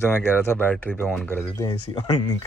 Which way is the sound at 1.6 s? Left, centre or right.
Centre.